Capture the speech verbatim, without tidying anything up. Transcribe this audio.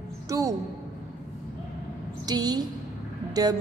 Two T.